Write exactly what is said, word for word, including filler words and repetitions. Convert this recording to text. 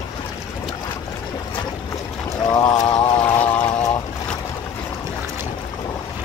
Ah.